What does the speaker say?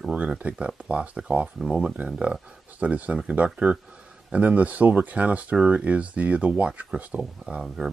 We're going to take that plastic off in a moment and study the semiconductor. And then the silver canister is the watch crystal, very